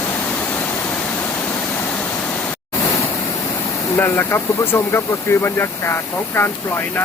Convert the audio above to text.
นั่นแหละครับคุณผู้ชมครับก็คือบรรยากาศของการปล่อยน้ำ